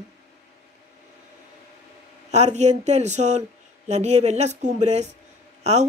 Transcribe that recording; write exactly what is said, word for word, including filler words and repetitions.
Ardiente el sol, la nieve en las cumbres, agua.